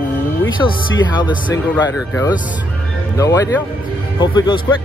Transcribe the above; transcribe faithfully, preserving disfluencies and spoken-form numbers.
We shall see how the single rider goes. No idea. Hopefully it goes quick.